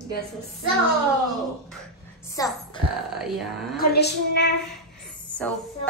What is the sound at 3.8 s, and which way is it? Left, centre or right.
Speech, left.